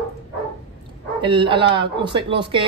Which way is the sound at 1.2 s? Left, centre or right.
Centre.